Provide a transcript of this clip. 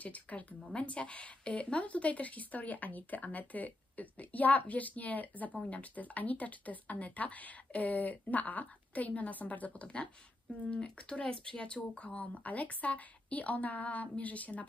W każdym momencie. Mamy tutaj też historię Anity, Anety. Ja wiecznie zapominam, czy to jest Anita, czy to jest Aneta, na A. Te imiona są bardzo podobne, która jest przyjaciółką Aleksa i ona mierzy się na